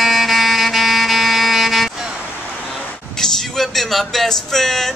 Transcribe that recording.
'Cause you have been my best friend.